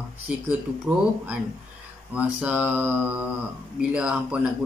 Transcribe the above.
Seeker 2 Pro kan. Masa bila hampa nak guna.